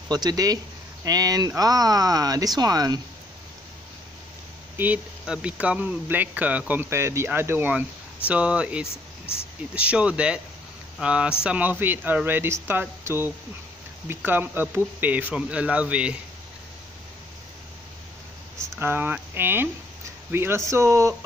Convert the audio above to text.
For today. And this one, it become blacker compared the other one, so it show that some of it already start to become a pupae from a larvae. And we also